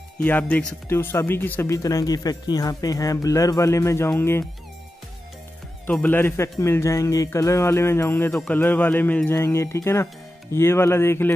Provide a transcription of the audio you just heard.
ये आप देख सकते हो सभी की सभी तरह के इफेक्ट यहाँ पे हैं। ब्लर वाले में जाओगे तो ब्लर इफेक्ट मिल जाएंगे, कलर वाले में जाओगे तो कलर वाले मिल जाएंगे, ठीक है ना। ये वाला देख।